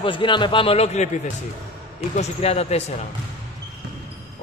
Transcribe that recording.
Όπως γίναμε, πάμε ολόκληρη επίθεση. 20-34.